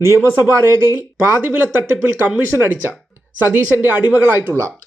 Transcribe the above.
നിയമസഭാ രേഖയിൽ പാതിവില തട്ടിപ്പിൽ കമ്മീഷൻ അടിച്ച സതീശന്റെ അടിമകളായിട്ടുള്ള